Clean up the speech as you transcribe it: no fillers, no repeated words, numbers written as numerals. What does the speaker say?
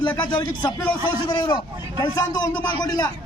ಲೆಕ್ಕಾಚಾರಕ್ಕೆ ಸಪ್ಪಿಗಳು ಸೋಸಿದ್ದಾರೆ ಇವರು. ಕೆಲಸ ಅಂತೂ ಒಂದು ಮಾಡ್ಕೊಟ್ಟಿಲ್ಲ.